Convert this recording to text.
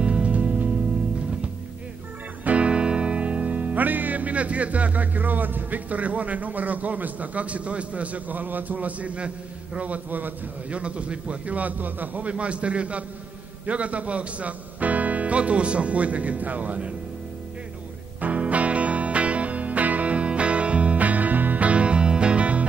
No niin, minä tietää kaikki rouvat Victorin huoneen numero 312, jos joku haluaa tulla sinne, rouvat voivat jonotuslippuja tilaa tuolta hovimaisterilta. Joka tapauksessa totuus on kuitenkin tällainen.